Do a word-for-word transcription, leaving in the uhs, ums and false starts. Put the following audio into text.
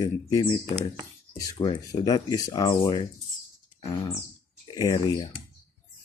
Centimeter square. So that is our uh, area.